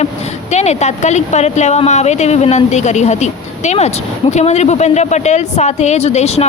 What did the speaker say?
તેને તાત્કાલિક પરત લેવામાં આવે તેવી વિનંતી કરી હતી. તેમજ મુખ્યમંત્રી ભૂપેન્દ્ર પટેલ સાથે જ દેશના